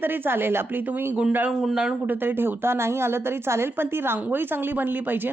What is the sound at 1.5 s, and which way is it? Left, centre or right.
Speech, centre.